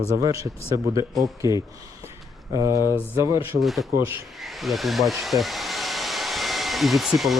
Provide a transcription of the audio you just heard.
Завершить, все буде окей. Завершили також, як ви бачите, і відсипали.